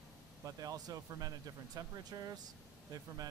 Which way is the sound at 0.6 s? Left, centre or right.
Right.